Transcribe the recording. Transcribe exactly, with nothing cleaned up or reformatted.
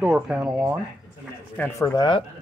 Door panel on. And for that,